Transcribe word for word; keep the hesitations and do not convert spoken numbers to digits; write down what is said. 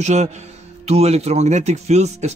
To electromagnetic fields.